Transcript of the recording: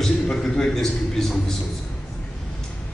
Подготовить несколько песен Высоцкого.